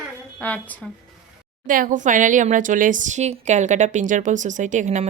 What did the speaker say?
আচ্ছা দেখো ফাইনালি আমরা চলে এসেছি ক্যালকাটা পিঞ্জরপোল সোসাইটি। এখানে।